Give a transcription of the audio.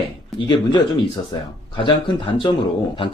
이게 문제가 좀 있었어요. 가장 큰 단점으로.